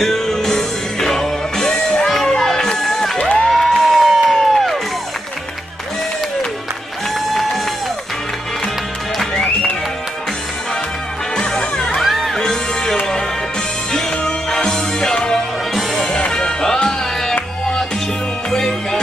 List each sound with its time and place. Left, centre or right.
0.0 s music: centre
3.2 s music: centre
3.4 s music: centre
9.2 s music: centre
11.3 s music: centre
12.4 s music: centre